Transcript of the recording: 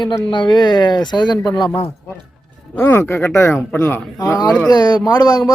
மணிகண்டனாவே suggestion பண்ணலாமா? கட்டாயம் பண்ணலாம். அடுத்து மாடு வாங்கும்போது.